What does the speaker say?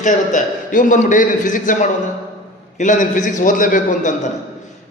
ಇರುತ್ತೆ. ಇವ್ನು ಬಂದ್ಬಿಟ್ಟು, "ಏ, ನೀನು ಫಿಸಿಕ್ಸೇ ಮಾಡು" ಅಂದ್ರೆ, "ಇಲ್ಲ, ನೀನು ಫಿಸಿಕ್ಸ್ ಓದಲೇಬೇಕು" ಅಂತ ಅಂತಾನೆ.